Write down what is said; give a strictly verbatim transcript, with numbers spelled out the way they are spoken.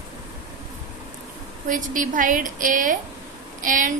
which divide A and.